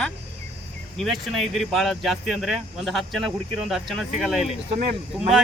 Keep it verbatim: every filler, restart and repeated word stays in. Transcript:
ನೀವೆಷ್ಟು ಜನ ಇದ್ದೀರಿ? ಭಾಳ ಜಾಸ್ತಿ ಅಂದ್ರೆ ಒಂದು ಹತ್ತು ಜನ ಹುಡುಕಿರೋ ಒಂದು ಹತ್ತು ಜನ ಸಿಗಲ್ಲ ಇಲ್ಲಿ. ತುಂಬಾ.